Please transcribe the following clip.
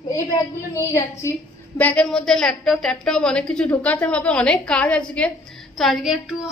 এই ব্যাগগুলো নিয়ে যাচ্ছি, ব্যাগের মধ্যে ল্যাপটপ ট্যাপটপ অনেক কিছু ঢোকাতে হবে, অনেক কাজ আজকে। তো আজকে একটু